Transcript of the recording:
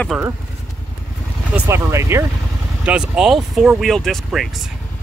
This lever right here does all four-wheel disc brakes.